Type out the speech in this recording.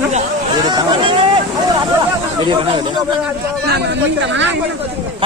ଏଇଠି କାଣା? ଏଇଠି କାଣା ଏଇଠି?